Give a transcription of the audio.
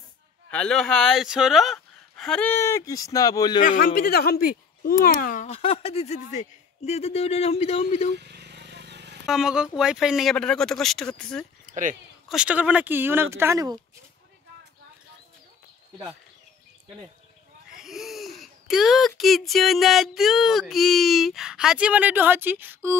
Hello hi ছোরো, হরে কৃষ্ণা বলো। হাম্পি দাও, হাম্পি দিছে দিছে, দে দে দে, হাম্পি দাও, হাম্পি দাও। আমাকে ওয়াইফাই নিয়ে বেটারা কত কষ্ট করতেছে। আরে কষ্ট করবো না কি, ওনাকে তো টাকা নেবো। তু কিছু না দুগি হাঁচি মানে একটু হাঁচি।